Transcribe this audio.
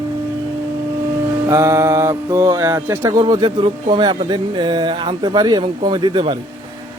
তো চেষ্টা করবো যে কমে আপনাদের আনতে পারি এবং কমে দিতে পারি।